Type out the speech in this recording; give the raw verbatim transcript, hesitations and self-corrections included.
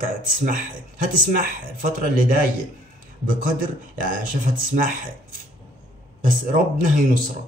تسمعها، هتسمعها الفترة اللي جاية بقدر يعني شايف هتسمعها، بس ربنا هينصرك.